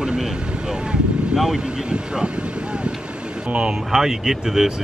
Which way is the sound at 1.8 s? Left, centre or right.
Right.